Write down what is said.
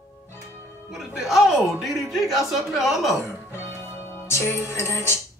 What is this? Oh, DDG got something else. Hold on.